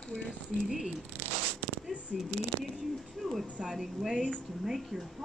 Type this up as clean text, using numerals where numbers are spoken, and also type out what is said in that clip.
CD. This CD gives you two exciting ways to make your